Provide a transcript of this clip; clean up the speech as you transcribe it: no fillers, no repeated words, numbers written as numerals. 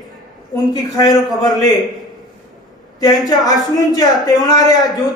उनकी खैर खबर ले. त्यांच्या अश्रूंच्या तेवणाऱ्या.